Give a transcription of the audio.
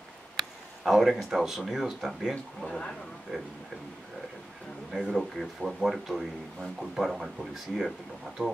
Ahora en Estados Unidos también, con el negro que fue muerto y no inculparon al policía que lo mató.